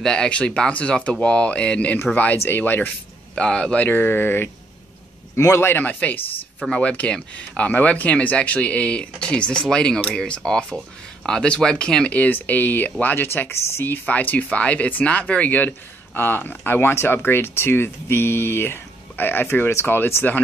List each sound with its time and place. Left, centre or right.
0.0 s speech: centre
2.3 s speech: left
3.3 s speech: centre; by 4.5 s left
5.6 s speech: left